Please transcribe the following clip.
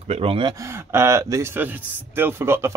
A bit wrong there. They still forgot the